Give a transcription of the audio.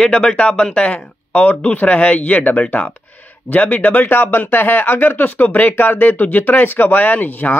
ये double top बनता है और दूसरा है ये डबल टॉप। जब भी डबल टॉप बनता है अगर तो इसको ब्रेक कर दे तो जितना इसका वाया यहाँ।